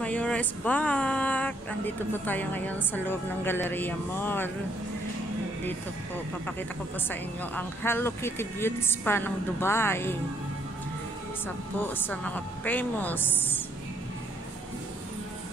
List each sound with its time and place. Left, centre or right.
0.0 s speech: centre
7.1 s speech: centre
11.4 s speech: centre